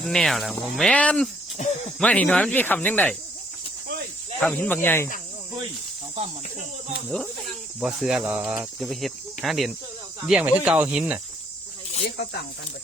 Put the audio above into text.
แนวแล้วบ่แม่น ไม้นี่น้อยมันมีคำยังไง คำหินบางใหญ่ ของความมันคง เออบ่เสือหรอกจะไปเฮ็ดหาเด่นเลี้ยงไว้คือเก่าหินน่ะ เดี๋ยวเขาตั้งกัน